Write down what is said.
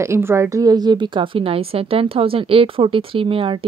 Embroidery है ये भी काफ़ी नाइस है। 10,843 में।